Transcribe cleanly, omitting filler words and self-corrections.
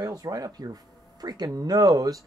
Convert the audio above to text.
Right up your freaking nose.